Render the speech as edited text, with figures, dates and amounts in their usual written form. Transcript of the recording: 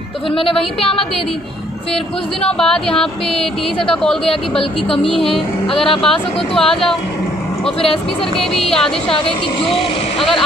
तो फिर मैंने वहीं पे आमद दे दी। फिर कुछ दिनों बाद यहाँ पे टीई सर का कॉल गया कि बल की कमी है, अगर आप आ सको तो आ जाओ। और फिर एसपी सर के भी आदेश आ गए कि जो अगर।